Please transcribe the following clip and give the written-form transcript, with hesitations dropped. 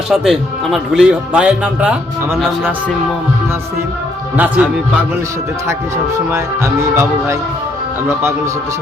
সাথে আমার ঢুলি ভাইয়ের নামটা? আমার নাম নাসিম, মোহাম্মদ নাসিম। নাসিম। আমি পাগলের সাথে থাকি সব সময়। আমি বাবু ভাই, আমরা পাগলের সাথে।